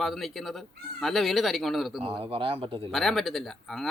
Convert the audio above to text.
അത് നിൽക്കുന്നത് നല്ല വെയിലത്തായിരിക്കും കൊണ്ട് നിർത്തുന്നത്. അത് പറയാൻ പറ്റത്തില്ല. പറയാൻ പറ്റത്തില്ല.